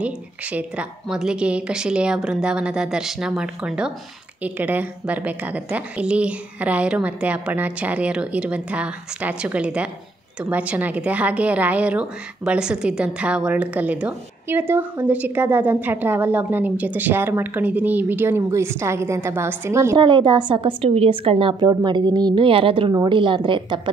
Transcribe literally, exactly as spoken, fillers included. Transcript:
ಕ್ಷೇತ್ರ. ಮೊದಲಿಗೆ ಏಕಶಿಲೆಯ ಬೃಂದಾವನದ ದರ್ಶನ ಮಾಡಿಕೊಂಡು ಈ ಕಡೆ ಬರಬೇಕಾಗತ್ತೆ. ಇಲ್ಲಿ ರಾಯರು ಮತ್ತು ಅಪ್ಪಣಾಚಾರ್ಯರು ಇರುವಂತಹ ಸ್ಟ್ಯಾಚುಗಳಿದೆ, ತುಂಬ ಚೆನ್ನಾಗಿದೆ. ಹಾಗೆ ರಾಯರು ಬಳಸುತ್ತಿದ್ದಂತಹ ಒರಳುಕಲ್ಲಿದು. ಇವತ್ತು ಒಂದು ಚಿಕ್ಕದಾದಂಥ ಟ್ರಾವೆಲ್ ಲಾಗ್ನ ನಿಮ್ಮ ಜೊತೆ ಶೇರ್ ಮಾಡ್ಕೊಂಡಿದ್ದೀನಿ. ಈ ವಿಡಿಯೋ ನಿಮಗೂ ಇಷ್ಟ ಆಗಿದೆ ಅಂತ ಭಾವಿಸ್ತೀನಿ. ಮಂತ್ರಾಲಯದ ಸಾಕಷ್ಟು ವೀಡಿಯೋಸ್ಗಳನ್ನ ಅಪ್ಲೋಡ್ ಮಾಡಿದ್ದೀನಿ. ಇನ್ನೂ ಯಾರಾದರೂ ನೋಡಿಲ್ಲ ಅಂದರೆ ತಪ್ಪದೆ.